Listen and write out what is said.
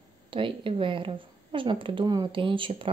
той і виграв. Можна придумувати інші правила.